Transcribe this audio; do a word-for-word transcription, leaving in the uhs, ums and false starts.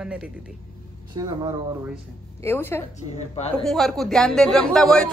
મનેરી દીદી. છેલ્લે મારો વારો હોય છે. એવું છે? તો હું હરખું ધ્યાન દઈને રમતા હોય.